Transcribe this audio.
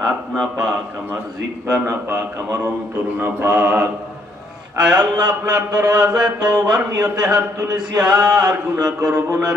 হাত না পাক, আমার জিহ্বা না পাক, আমার অন্তর না পাক। আয় আল্লাহ, আপনার দরওয়াজায় তওবার নিয়তে হাত তুলেছি, আর গুনাহ করব না।